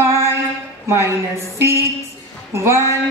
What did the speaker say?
5 minus 6 1.